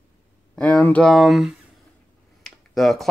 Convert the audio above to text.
And the